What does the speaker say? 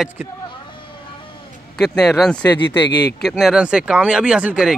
कितने रन से जीतेगी, कितने रन से कामयाबी हासिल करेगी।